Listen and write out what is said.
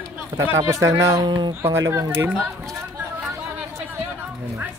Katatapos lang ng pangalawang game. Ayan.